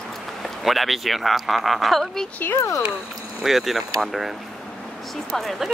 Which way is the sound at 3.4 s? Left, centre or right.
Centre.